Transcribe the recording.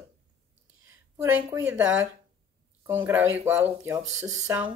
Porém, cuidar, com grau igual de obsessão,